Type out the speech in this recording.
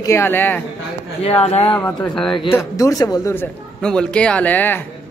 क्या हाल है? क्या हाल है? मतलब तो दूर से बोल, दूर से नो बोल, क्या हाल है?